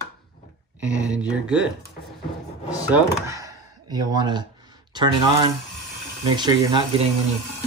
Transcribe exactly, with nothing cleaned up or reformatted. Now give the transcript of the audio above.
and you're good. So you'll wanna turn it on, make sure you're not getting any